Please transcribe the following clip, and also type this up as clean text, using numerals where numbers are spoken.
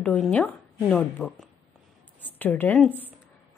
Do in your notebook. Students,